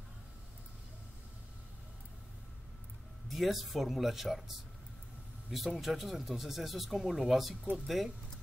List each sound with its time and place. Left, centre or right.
3.3 s speech: centre